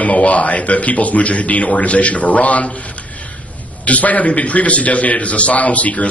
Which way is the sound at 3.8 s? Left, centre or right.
Left.